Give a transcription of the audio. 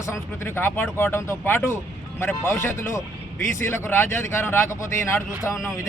సంస్కృతిని కాపాడుకోవడంతో పాటు మరి భవిష్యత్తులో బీసీలకు రాజ్యాధికారం రాకపోతే ఈనాడు చూస్తూ ఉన్నాం.